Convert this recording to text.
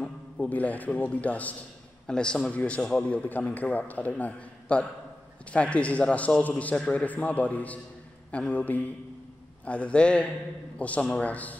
will be left. We'll all be dust. Unless some of you are so holy you'll become incorrupt. I don't know. But the fact is that our souls will be separated from our bodies, and we will be either there or somewhere else.